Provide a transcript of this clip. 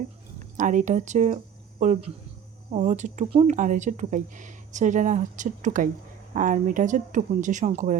আর এটা হচ্ছে ও হচ্ছে টুকুন আর হচ্ছে টুকাই, ছেলেটা না হচ্ছে টুকাই আর মেয়েটা হচ্ছে টুকুন, যে শঙ্খ।